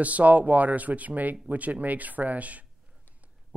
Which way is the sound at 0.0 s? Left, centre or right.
Right.